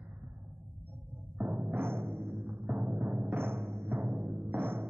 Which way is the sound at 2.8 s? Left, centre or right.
Right.